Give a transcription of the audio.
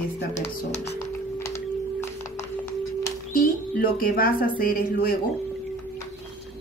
Esta persona. Y lo que vas a hacer es luego